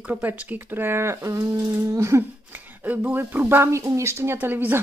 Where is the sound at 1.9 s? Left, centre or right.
Right.